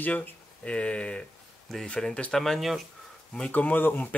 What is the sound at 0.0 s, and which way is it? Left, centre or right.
Speech, left.